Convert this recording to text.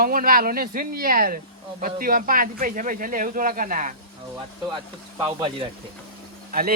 વાલો ને શું ને યાર, બત્તી આમ પાંચ પૈસા પૈસા લેવું થોડા કના. આજ તો પાવભાજી રાખે. અલે.